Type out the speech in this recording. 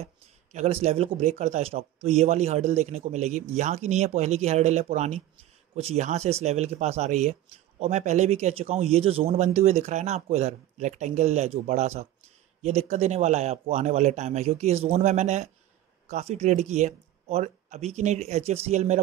कि अगर इस लेवल को ब्रेक करता है स्टॉक तो ये वाली हर्डल देखने को मिलेगी। यहाँ की नहीं है, पहले की हर्डल है पुरानी, कुछ यहाँ से इस लेवल के पास आ रही है। और मैं पहले भी कह चुका हूँ, ये जो जोन बनते हुए दिख रहा है ना आपको, इधर रेक्टेंगल है जो बड़ा सा, ये दिक्कत देने वाला है आपको आने वाले टाइम में, क्योंकि इस जोन में मैंने काफ़ी ट्रेड की है और अभी की नहीं, HFCL मेरा।